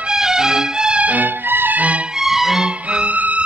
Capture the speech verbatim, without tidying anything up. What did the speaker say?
(no speech)